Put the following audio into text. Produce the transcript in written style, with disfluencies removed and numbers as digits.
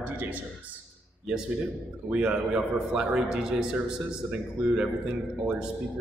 DJ service? Yes, we do. We offer flat rate DJ services that include everything, all your speakers.